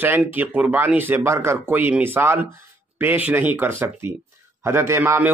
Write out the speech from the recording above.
हुसैन की कुर्बानी से बढ़कर कोई मिसाल पेश नहीं कर सकती। हज़रत इमाम।